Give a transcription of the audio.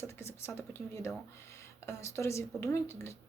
Все-таки записати потім відео. Сто разів подумайте, для